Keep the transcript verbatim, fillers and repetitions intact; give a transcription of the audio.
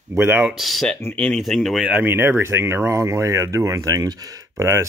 Without setting anything the way, I mean everything the wrong way of doing things. But I